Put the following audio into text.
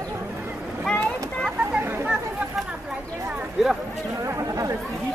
Mira.